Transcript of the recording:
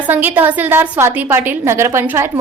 प्रसंगी तहसीलदार स्वाती पाटील, नगरपंचायत.